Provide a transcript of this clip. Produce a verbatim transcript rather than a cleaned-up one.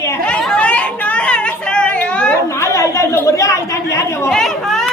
நாலு ஆயிட்டா இல்ல, ஒரே ஆயிட்டாண்டி யார்?